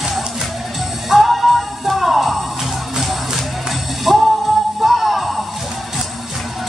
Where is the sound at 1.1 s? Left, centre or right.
Centre.